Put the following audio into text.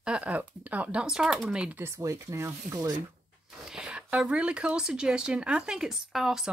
Uh-oh. Oh, don't start with me this week now, glue. A really cool suggestion. I think it's awesome.